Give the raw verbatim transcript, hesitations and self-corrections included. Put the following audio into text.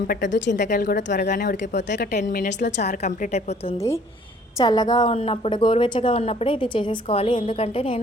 పట్టదు, చింతకాయలు కూడా త్వరగానే ఉడికిపోతాయి. ఒక టెన్ మినిట్స్లో చారు కంప్లీట్ అయిపోతుంది. చల్లగా ఉన్నప్పుడు, గోరువెచ్చగా ఉన్నప్పుడే ఇది చేసేసుకోవాలి. ఎందుకంటే నేను.